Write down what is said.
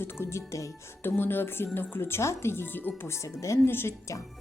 Дітей, тому необхідно включати її у повсякденне життя.